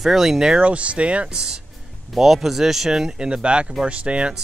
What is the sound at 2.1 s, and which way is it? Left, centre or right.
Speech, centre.